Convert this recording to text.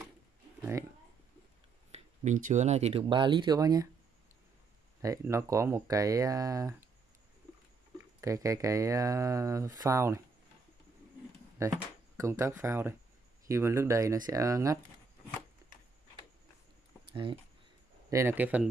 Đấy. Bình chứa này thì được 3 lít các bác nhé. Đấy, nó có một cái phao này. Đây, công tắc phao đây. Khi mà nước đầy nó sẽ ngắt. Đấy. Đây là cái phần.